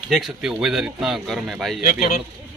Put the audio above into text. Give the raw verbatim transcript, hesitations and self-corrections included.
देख सकते हो वेदर इतना गर्म है भाई। अभी हम लोग।